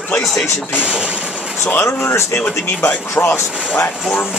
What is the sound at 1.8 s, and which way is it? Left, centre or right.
Speech, left.